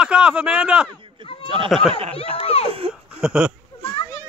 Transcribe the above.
Fuck off, Amanda!